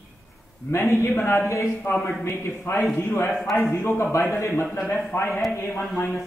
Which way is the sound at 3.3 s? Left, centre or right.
Centre.